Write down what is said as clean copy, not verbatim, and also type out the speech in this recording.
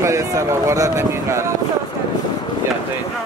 Salvaguardar también al... Ya, está bien.